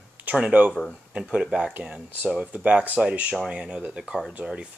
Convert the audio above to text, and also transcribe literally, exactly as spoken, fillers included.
turn it over and put it back in. So if the back side is showing, I know that the card's already filled.